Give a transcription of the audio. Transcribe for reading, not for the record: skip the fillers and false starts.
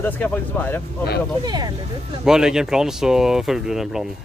Det skal jeg faktisk være akkurat nå. Bare legg en plan, så følger du den planen.